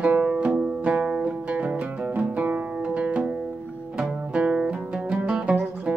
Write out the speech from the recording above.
(no speech)